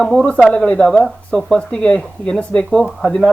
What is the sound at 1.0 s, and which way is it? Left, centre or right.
Speech, centre.